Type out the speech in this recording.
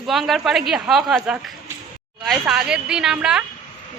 গঙ্গার পাড়ে গিয়ে হাওয়া খাওয়া যাক। গাইস, আগের দিন আমরা